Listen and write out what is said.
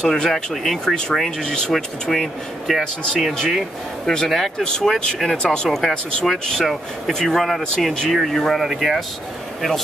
So there's actually increased range as you switch between gas and CNG. There's an active switch and it's also a passive switch. So if you run out of CNG or you run out of gas, it'll